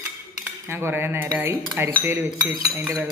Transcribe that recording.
ഞാൻ കുറേ നേരമായി അരിപ്പയിൽ വെച്ച് അതിന്റെ വെള്ളം.